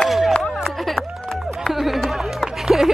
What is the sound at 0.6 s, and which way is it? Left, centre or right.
Run, centre.